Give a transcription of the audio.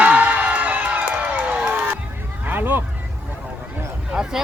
เอาลูก เอาเซ